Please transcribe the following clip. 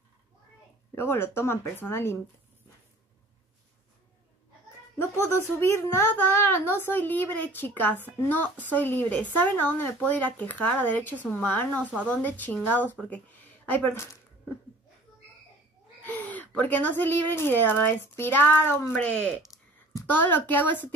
Luego lo toman personal y no puedo subir nada. No soy libre, chicas. No soy libre. ¿Saben a dónde me puedo ir a quejar? ¿A derechos humanos? ¿O a dónde chingados? Porque... Ay, perdón. Porque no soy libre ni de respirar, hombre. Todo lo que hago es